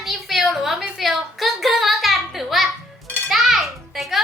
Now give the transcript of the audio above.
นี้ fail หรือว่าไม่ fail ครึ่งครึ่งๆแล้วกันถือว่า ได้ แต่ก็